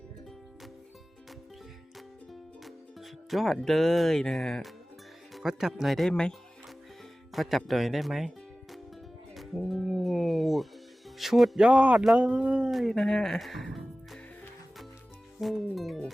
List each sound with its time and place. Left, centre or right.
2.6 s music: centre
3.6 s speech: centre
5.3 s speech: centre
6.1 s speech: centre
7.3 s speech: centre
9.6 s speech: centre
9.8 s music: centre
11.2 s speech: centre
11.6 s speech: right
12.7 s speech: centre
13.0 s speech: centre
15.4 s speech: centre